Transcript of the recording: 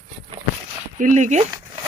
ಇಲ್ಲಿಗೆ.